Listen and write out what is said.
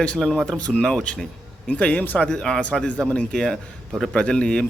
ఎలక్షన్లలో మాత్రం 0 వచ్చినాయి. ఇంకా ఏం సాధిద్దామని, ఇంకే ప్రజల్ని ఏం